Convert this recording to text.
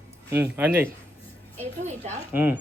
On చేయి. ఎటు ఇటా?